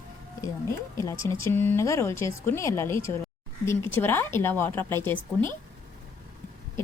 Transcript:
ఇదిగోండి, ఇలా చిన్న చిన్నగా రోల్ చేసుకుని వెళ్ళాలి. చివరి దీనికి చివర ఇలా వాటర్ అప్లై చేసుకుని.